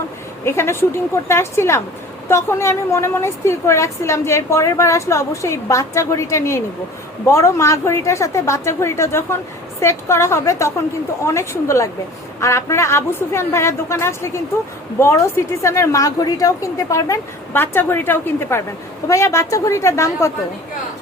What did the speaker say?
এখানে শুটিং করতে আসছিলাম, তখনই আমি মনে মনে স্থির করে রাখছিলাম যে এর পরের বার আসলে অবশ্যই বাচ্চা ঘড়িটা নিয়ে নিব। বড় মা ঘড়িটার সাথে বাচ্চা ঘড়িটা যখন সেট করা হবে তখন কিন্তু অনেক সুন্দর লাগবে। আর আপনারা আবু সুফিয়ান ভাইয়ার দোকানে আসলে কিন্তু বড় সিটিজেনের মা ঘড়িটাও কিনতে পারবেন, বাচ্চা ঘড়িটাও কিনতে পারবেন। তো ভাইয়া, বাচ্চা ঘড়িটার দাম কত?